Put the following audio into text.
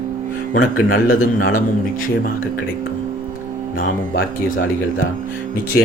உனக்கு நல்லதும் நலமும் நிச்சயமாக கிடைக்கும். நாமும் பாக்கியசாலிகள் தான். நிச்சயம்.